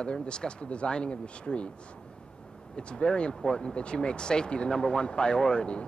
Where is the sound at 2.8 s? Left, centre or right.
Left.